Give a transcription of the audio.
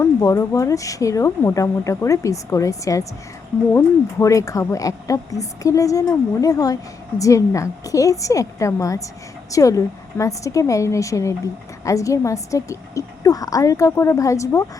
বড় বড় সেরম মোটা মোটা করে পিস করেছে। আজ মন ভরে খাবো। একটা পিস খেলে যেন মনে হয় যে না খেয়েছি একটা মাছ। চলুন মাছটাকে ম্যারিনেশনে দিই। আজকের মাছটাকে একটু হালকা করে ভাজবো।